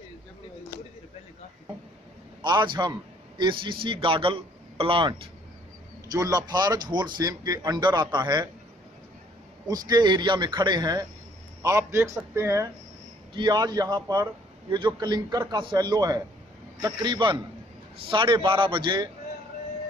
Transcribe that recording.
आज हम एसीसी गागल प्लांट जो लफार्ज होलसेम के अंडर आता है उसके एरिया में खड़े हैं। आप देख सकते हैं कि आज यहाँ पर ये जो क्लिंकर का सेलो है तकरीबन 12:30 बजे।